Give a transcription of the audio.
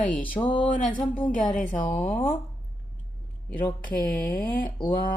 시원한 선풍기 아래서 이렇게 우아.